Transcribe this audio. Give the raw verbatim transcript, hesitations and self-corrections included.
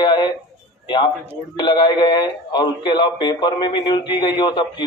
है, यहाँ पे बोर्ड भी लगाए गए हैं और उसके अलावा पेपर में भी न्यूज दी गई है वो सब चीज।